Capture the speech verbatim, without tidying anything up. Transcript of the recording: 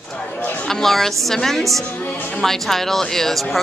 I'm Laura Simmons, and my title is